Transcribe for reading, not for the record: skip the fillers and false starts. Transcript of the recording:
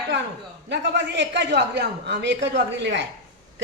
નકર પછી એક જ વાગરી, આમ આમ એક જ વાગરી લેવાય.